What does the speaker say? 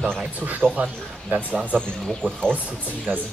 Da reinzustochern und ganz langsam den Joghurt rauszuziehen. Da sind